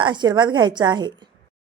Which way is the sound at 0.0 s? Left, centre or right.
Centre.